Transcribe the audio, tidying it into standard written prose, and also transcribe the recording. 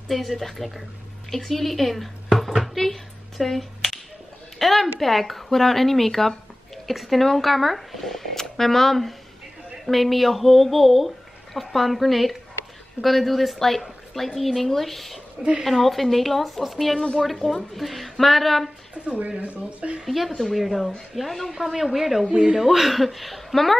Deze zit echt lekker. Ik zie jullie in 3, 2. And I'm back without any makeup. Ik zit in de woonkamer. My mom made me a whole bowl of pomegranate. I'm gonna do this like slightly in English en half in Nederlands als ik niet uit mijn woorden kom. Maar Dat is een weirdo soms. Jij bent een weirdo. Ja, don't call me a weirdo, weirdo. Maar